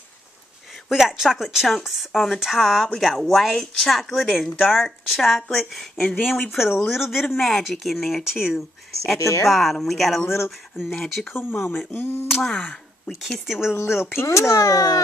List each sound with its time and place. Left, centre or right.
0.8 s speech: centre
6.0 s speech: left
6.9 s speech: centre
8.5 s speech: centre
9.2 s speech: left
9.5 s speech: centre
11.3 s speech: left
12.4 s speech: centre
13.5 s speech: centre
13.7 s speech: left
14.2 s speech: left